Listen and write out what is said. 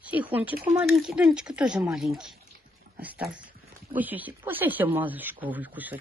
Сейхунчику маленький, Донечка тоже маленький остался. Бусюсик, кусайся малышковый кусочек.